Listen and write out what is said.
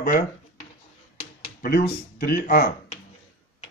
Плюс 3а.